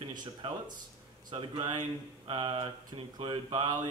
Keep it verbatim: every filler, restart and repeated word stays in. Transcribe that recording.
Finisher pellets. So the grain uh, can include barley.